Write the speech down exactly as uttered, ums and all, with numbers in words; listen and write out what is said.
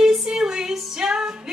Силы иссякли.